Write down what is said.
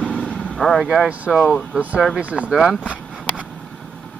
Alright guys, so the service is done.